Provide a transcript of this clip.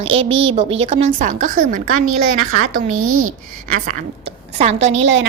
ab บวก b ยกกำลังสองก็คือเหมือนก้อนนี้เลยนะคะ ตรงนี้ สามตัวนี้เลยนะ